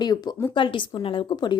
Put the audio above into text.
உப்பு 3/4 டீஸ்பூன் அளவுக்கு பொடி.